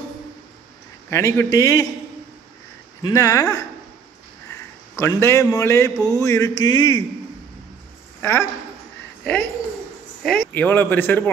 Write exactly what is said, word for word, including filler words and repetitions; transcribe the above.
கனிக்குட்டி என்ன கொண்டே மோளே பூ இருக்கு. ஆ ஏ எவ்வளோ பெரிய செருப்பு.